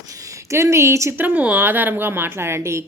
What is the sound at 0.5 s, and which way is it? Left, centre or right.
Speech, right.